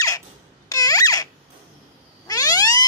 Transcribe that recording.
(no speech)